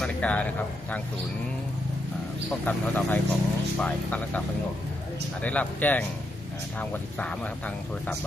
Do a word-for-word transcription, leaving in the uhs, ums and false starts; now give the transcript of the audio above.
นาฬิกานะครับทางศูนย์ ป้องกันบรรเทาสาธารณภัยของฝ่ายป้องกันรักษาความสงบ ได้รับแจ้งทางวันสิบสามนะครับทางโทรศัพท์